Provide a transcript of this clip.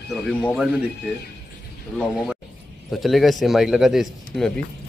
चलो अभी मोबाइल में देखते हैं, चलो मोबाइल। तो चलेगा, इससे माइक लगा दे इसमें अभी।